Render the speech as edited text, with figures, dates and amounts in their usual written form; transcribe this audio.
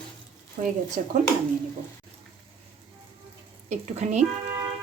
হয়ে গেছে, এখন নামিয়ে নেব। একটুখানি।